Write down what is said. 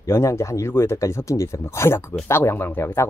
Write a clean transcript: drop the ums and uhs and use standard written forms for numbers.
영양제 한 7, 8가지 섞인 게 있어요. 그러면 거의 다 그거 싸고 양반하고 돼요. 싸고.